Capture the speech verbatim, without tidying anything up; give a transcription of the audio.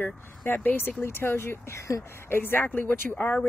That basically tells you exactly what you already